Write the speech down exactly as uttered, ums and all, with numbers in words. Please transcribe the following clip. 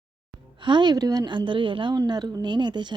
Hi everyone, అందరూ ఎలా ఉన్నారు? నేనైతే.